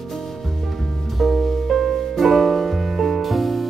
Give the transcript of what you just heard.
(no speech)